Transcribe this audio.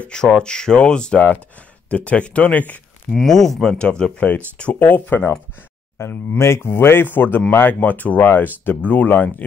Chart shows that the tectonic movement of the plates to open up and make way for the magma to rise, the blue line.